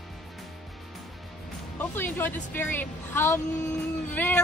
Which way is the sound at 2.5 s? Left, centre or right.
Centre.